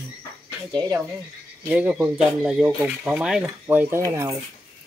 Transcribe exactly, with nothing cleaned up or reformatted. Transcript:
Nó chỉ đâu nữa. Với cái phương châm là vô cùng thoải mái luôn, quay tới cái nào.